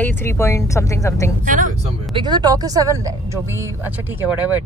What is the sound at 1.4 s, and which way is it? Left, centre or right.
Speech, centre.